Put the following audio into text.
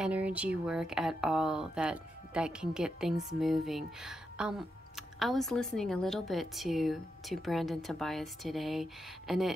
Energy work at all that can get things moving. I was listening a little bit to Brandon Tobias today, and